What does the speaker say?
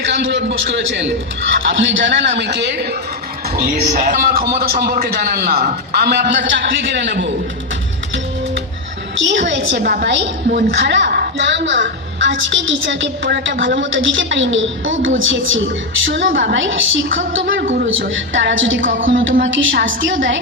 কান ধরে উঠবস করেছেন। আপনি জানেন আমি কে? Please sir. আমার ক্ষমতা সম্পর্কে জানেন না। আমি আপনার চাকরি কেড়ে নেব। কি হয়েছে বাবাই, মন খারাপ? না মা, আজকে টিচারকে পড়াটা ভালো মতো দিতে পারিনি। ও বুঝেছি। শোনো বাবাই, শিক্ষক তোমার গুরুজন। তারা যদি কখনো তোমাকে শাস্তিও দেয়।